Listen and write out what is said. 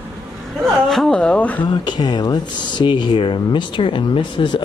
Hello. Hello. Okay, let's see here. Mr. and Mrs.